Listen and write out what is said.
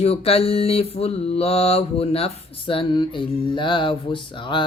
ইউকাল্লিফুল্লাহু নাফসান ইল্লা।